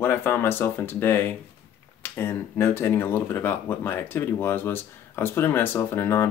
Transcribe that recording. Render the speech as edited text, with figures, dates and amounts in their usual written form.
What I found myself in today, and notating a little bit about what my activity was, was I was putting myself in a